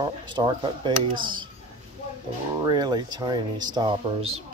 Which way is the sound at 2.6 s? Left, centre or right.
Centre.